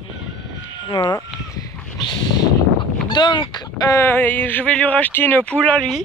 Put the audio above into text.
Voilà. Donc, je vais lui racheter une poule à lui.